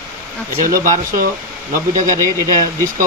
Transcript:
এটা হলো 1290 টাকা রেট, এটা ডিসকাউন্ট।